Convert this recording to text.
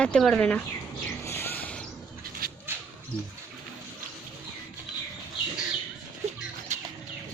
রাখতে পারবে না।